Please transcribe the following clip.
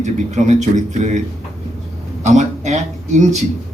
যে বিক্রমের চরিত্রে আমার 1 ইঞ্চি।